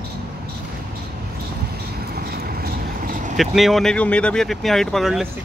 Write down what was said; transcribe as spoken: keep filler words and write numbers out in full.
कितनी होने की उम्मीद है भैया, कितनी हाइट पकड़ ले?